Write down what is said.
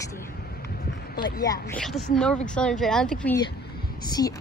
But yeah, we got this Norfolk Southern train. I don't think we see